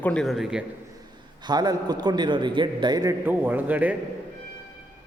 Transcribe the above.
ಹಾಲಲ್ಲಿ ಕುತ್ಕೊಂಡಿರೋರಿಗೆ ಡೈರೆಕ್ಟು ಒಳಗಡೆ.